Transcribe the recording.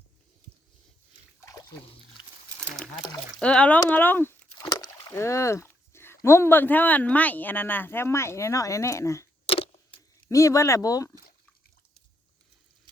เออเอาลงเอาลง เออ งุมเบิ่งแถวอันไม้อันนั้นนะแถวไม้น้อยๆแน่ๆนะ มีเบิดแหละบุ้ม